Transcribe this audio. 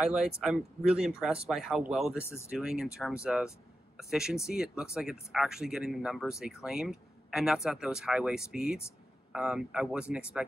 Highlights, I'm really impressed by how well this is doing in terms of efficiency. It looks like it's actually getting the numbers they claimed, and that's at those highway speeds. I wasn't expecting.